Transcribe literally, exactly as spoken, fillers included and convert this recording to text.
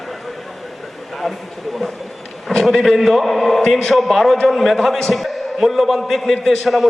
সুধীবৃন্দ, তিনশো বারো জন মেধাবী শিক্ষক মূল্যবান দিক নির্দেশনা।